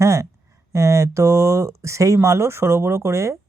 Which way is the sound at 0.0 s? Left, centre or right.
Right.